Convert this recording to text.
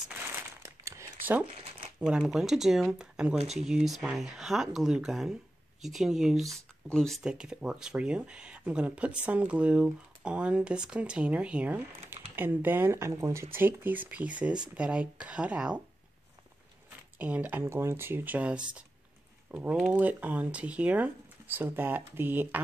So what I'm going to do, I'm going to use my hot glue gun. You can use glue stick if it works for you. I'm going to put some glue on this container here, and then I'm going to take these pieces that I cut out and I'm going to just roll it onto here so that the